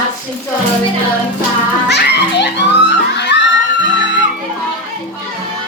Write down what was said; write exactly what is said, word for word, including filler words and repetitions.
ฉันจนเกินฟ้า